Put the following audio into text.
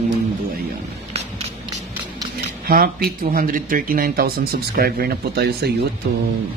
Mundo. Ayan. Happy 239,000 subscriber na po tayo sa YouTube.